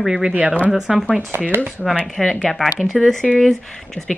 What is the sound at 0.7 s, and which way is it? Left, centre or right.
Speech, centre.